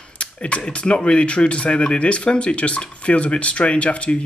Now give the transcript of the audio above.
It's not really true to say that it is flimsy, it just feels a bit strange after you